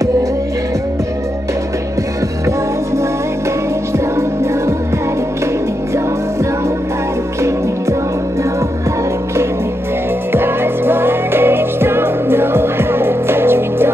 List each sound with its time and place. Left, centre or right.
10.3 s music: right